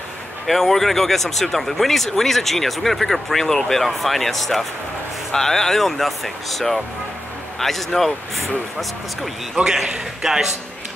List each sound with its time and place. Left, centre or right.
0.5 s speech: centre
9.6 s a man's voice: right